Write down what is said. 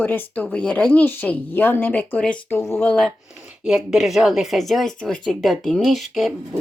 Використовує. Раніше я не використовувала, як держали хазяйство, завжди ті мішки.